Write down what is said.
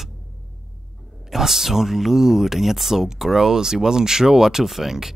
It was so lewd and yet so gross, he wasn't sure what to think.